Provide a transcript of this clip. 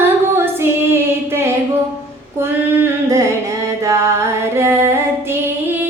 ಸೀತೆಗೂ ಕುಂದಣದಾರತಿ.